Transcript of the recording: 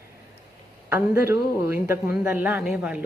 అందరూ ఇంతకు ముందల్లా అనేవాళ్ళు.